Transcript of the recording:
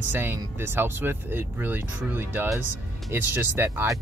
Saying this helps with, it really truly does. It's just that I